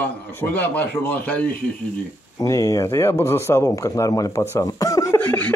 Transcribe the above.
Куда пошел? Он садись и сиди. Нет, я буду за столом, как нормальный пацан.